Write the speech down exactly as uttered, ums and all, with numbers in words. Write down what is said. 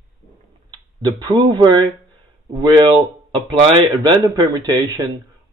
The prover will apply a random permutation.